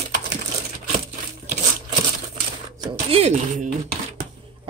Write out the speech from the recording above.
So, anywho,